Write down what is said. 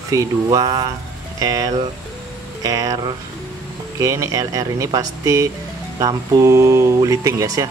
V2, L, R. Oke, ini LR ini pasti lampu lighting guys ya.